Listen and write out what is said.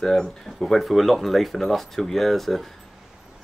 We went through a lot in life in the last 2 years.